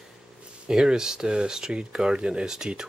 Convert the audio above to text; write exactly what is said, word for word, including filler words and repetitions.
Here is the Street Guardian S G.